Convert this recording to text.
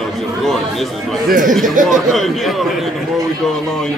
Jim Gordon. This is like, the more, you know what I mean? The more we go along, you